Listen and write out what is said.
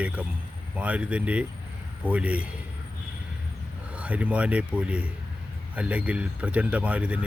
വേഗം മാരുതനെ പോലെ, ഹനുമാനെ പോലെ, അല്ലെങ്കിൽ പ്രചണ്ഡമാരുതനെ.